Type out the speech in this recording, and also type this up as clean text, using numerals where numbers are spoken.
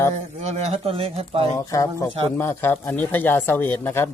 ก็เลยให้ต้นเล็กให้ไป อ๋อครับ ขอบคุณมากครับ อันนี้พญาเสวตนะครับ